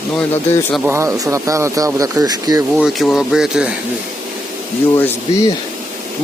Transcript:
Ну і надіюся, що, напевно, треба буде кришки вуликів робити USB.